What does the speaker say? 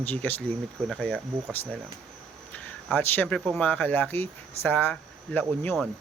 GCash limit ko na kaya bukas na lang. At syempre po mga kalaki, sa La Union.